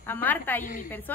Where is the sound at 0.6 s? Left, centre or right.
Left.